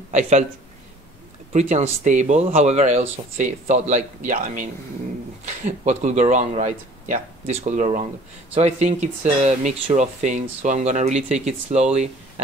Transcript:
I felt pretty unstable. However, I also thought like, yeah, I mean, what could go wrong, right? Yeah, this could go wrong. So I think it's a mixture of things. So I'm gonna really take it slowly.